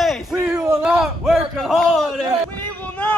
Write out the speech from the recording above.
We will not work on holidays. We will not.